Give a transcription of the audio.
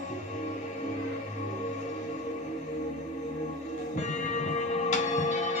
(no speech)